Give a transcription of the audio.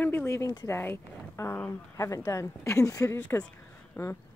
Gonna be leaving today. Haven't done any videos because